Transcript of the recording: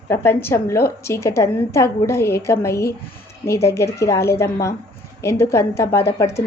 ప్రపంచంలో చీకటంతా కూడా ఏకమయ్యి నీ దగ్గరికి రాలేదమ్మా. ఎందుకంత బాధపడుతున్నావు?